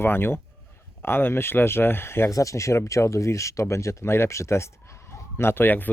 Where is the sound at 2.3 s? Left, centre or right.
Left.